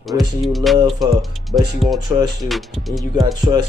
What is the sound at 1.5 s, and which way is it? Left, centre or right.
Speech, centre.